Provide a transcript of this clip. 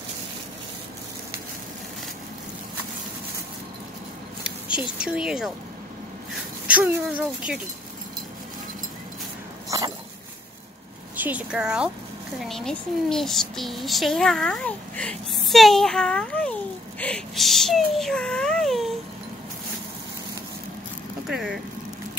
She's 2 years old. 2 years old kitty. She's a girl, because her name is Misty. Say hi. Say hi. Say hi. Look at her.